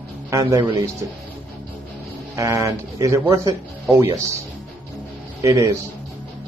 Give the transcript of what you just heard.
And they released it. And is it worth it? Oh yes, it is.